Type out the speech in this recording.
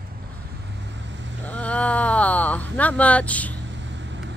Oh, not much.